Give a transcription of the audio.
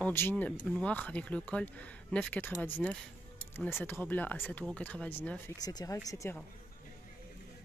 En jean noir avec le col, 9,99. On a cette robe là à 7,99 €, etc., etc.